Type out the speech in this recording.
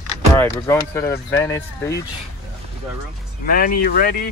All right, we're going to the Venice Beach. You got room? Manny, you ready?